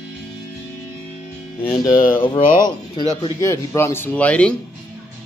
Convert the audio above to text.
And overall, it turned out pretty good. He brought me some lighting.